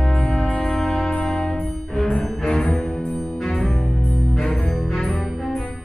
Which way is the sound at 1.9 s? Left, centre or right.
Centre.